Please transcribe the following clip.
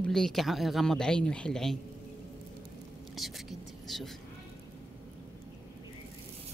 اللي كيغمض عيني ويحل عين. شوف كي شوف.